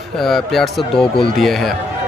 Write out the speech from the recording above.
Players 2 गोल दिए हैं।